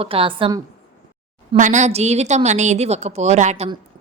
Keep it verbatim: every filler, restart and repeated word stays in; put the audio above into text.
అవకాశం. మన జీవితం అనేది ఒక పోరాటం.